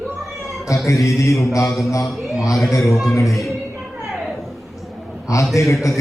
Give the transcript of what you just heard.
തക്ക രീതിയിലുണ്ടാകുന്ന മാരക രോഗങ്ങളെയും ആദ്യഘട്ടത്തിൽ.